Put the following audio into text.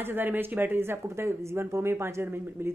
5000 mAh की battery, जैसे आपको पता है Z1 Pro में 5000 mAh मिली।